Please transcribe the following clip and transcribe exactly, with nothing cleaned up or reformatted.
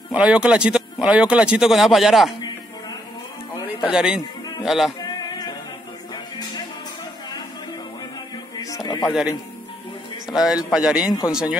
¿Cómo la vio Colachito? ¿Cómo la vio Colachito con esa payara? Payarín, ya la. Está la payarín. Está la del payarín con señuelo.